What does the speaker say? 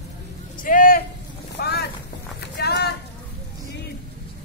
6 5 4 3।